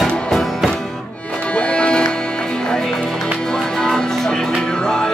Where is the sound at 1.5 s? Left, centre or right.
Left.